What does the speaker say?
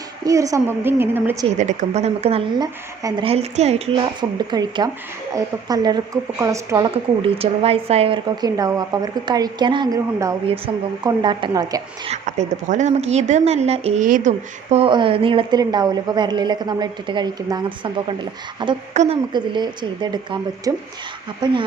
ഈ ഒരു സംഭവം ഇതിങ്ങനെ നമ്മൾ ചെയ്തെടുക്കുമ്പോൾ നമുക്ക് നല്ല എന്താ ഹെൽത്തി ആയിട്ടുള്ള ഫുഡ് കഴിക്കാം. ഇപ്പോൾ പലർക്കും ഇപ്പോൾ കൊളസ്ട്രോളൊക്കെ കൂടിയിട്ട് അപ്പോൾ വയസ്സായവർക്കൊക്കെ ഉണ്ടാവും. അപ്പോൾ അവർക്ക് കഴിക്കാൻ ആഗ്രഹം ഉണ്ടാവും ഈ ഒരു സംഭവം കൊണ്ടാട്ടങ്ങളൊക്കെ. അപ്പോൾ ഇതുപോലെ നമുക്ക് ഇത് എന്നല്ല ഏതും ഇപ്പോൾ നീളത്തിലുണ്ടാവുമല്ലോ, ഇപ്പോൾ വിരലിലൊക്കെ നമ്മൾ ഇട്ടിട്ട് കഴിക്കുന്ന അങ്ങനത്തെ സംഭവമൊക്കെ ഉണ്ടല്ലോ, അതൊക്കെ നമുക്കിതിൽ ചെയ്തെടുക്കാൻ പറ്റും. അപ്പോൾ ഞാൻ.